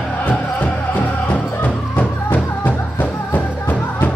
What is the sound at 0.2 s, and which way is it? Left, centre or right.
Music, left.